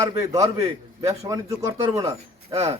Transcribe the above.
মারবে, ধরবে, ব্যবসা বাণিজ্য করতে পারবো না। হ্যাঁ।